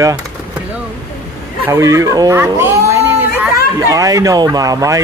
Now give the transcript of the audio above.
Hello. How are you all? Ate, my name is Ate. I know, Mom. I